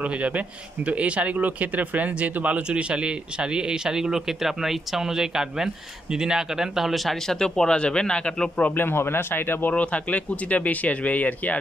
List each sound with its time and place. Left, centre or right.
0.0 s a man's voice: right; by 7.2 s centre
7.2 s speech: centre
8.7 s speech: left
9.7 s speech: left